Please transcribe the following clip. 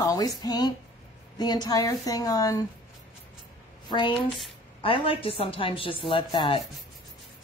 Always paint the entire thing on frames. I like to sometimes just let that